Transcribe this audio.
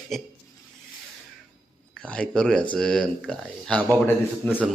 काय करू याचं काय? हा बाबड्या दिसत नसेल.